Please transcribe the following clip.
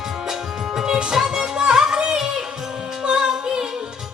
নিষেধ করি।